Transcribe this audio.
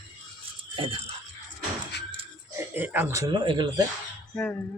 এই দেখো, এই আম ছিল এগুলোতে। হ্যাঁ।